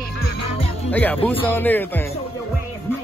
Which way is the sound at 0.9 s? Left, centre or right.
Centre.